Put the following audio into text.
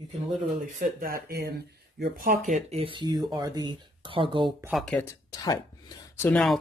You can literally fit that in your pocket if you are the cargo pocket type. So now